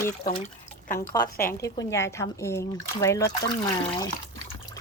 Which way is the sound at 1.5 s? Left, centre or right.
Centre.